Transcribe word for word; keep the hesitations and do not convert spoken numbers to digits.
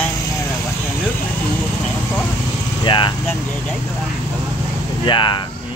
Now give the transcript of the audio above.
Hay là hoặc là nước nó chua, cái này không có. Dạ. Đem về để cho ăn bình thường. Dạ.